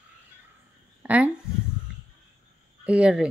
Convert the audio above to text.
And ear ring.